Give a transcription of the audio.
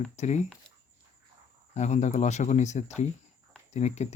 3। এখন দেখো লসাগু নিচে 3, 3 একে।